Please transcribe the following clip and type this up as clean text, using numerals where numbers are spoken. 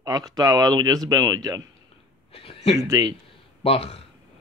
Akdavanın hocası ben olacağım. Siz değil. Bak.